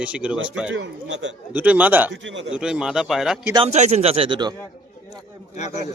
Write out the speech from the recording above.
দেশি গিরিবাজ পায়রা। দুটোই মাদা, দুটোই মাদা পায়রা। কি দাম চাইছেন চাচা এই দুটো?